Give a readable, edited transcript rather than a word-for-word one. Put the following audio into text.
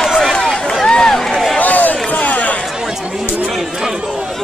Towards me.